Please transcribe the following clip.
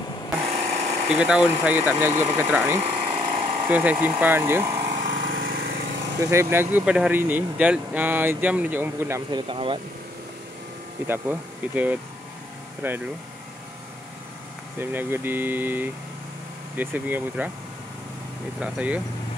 3 tahun saya tak berniaga pakai truck ni. So saya simpan je. So saya berniaga pada hari ini, jam menunjukkan pukul 6, saya datang lewat. Tapi tak apa, kita try dulu. Saya berniaga di Desa Pinggan Putra. Ini truck saya.